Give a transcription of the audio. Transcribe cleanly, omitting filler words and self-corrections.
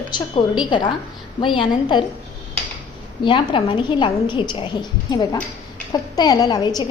स्वच्छ कोरडी करा व यानंतर याप्रमाणे हे लावून घ्यायचे आहे. हे बघा, फक्त याला लावायचे.